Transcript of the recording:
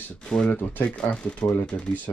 The toilet, or take out the toilet at least.